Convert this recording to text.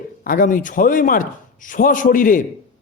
আগামী 6ই মার্চ সশরীরে।